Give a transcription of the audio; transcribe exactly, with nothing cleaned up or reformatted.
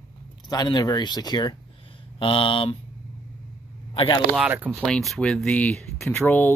It's not in there very secure. Um, I got a lot of complaints with the control.